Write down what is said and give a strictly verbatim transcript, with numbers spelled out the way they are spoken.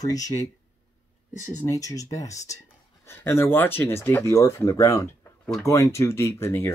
Appreciate this is nature's best. And they're watching us dig the ore from the ground. We're going too deep in here.